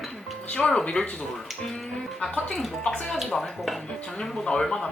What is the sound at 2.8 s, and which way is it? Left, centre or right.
Speech, centre.